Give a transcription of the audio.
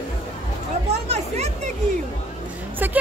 Vai embora mais cedo, neguinho. Você quer?